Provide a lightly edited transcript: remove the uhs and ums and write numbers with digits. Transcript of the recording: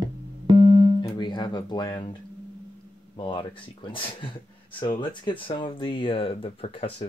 And we have a bland melodic sequence. So let's get some of the percussive.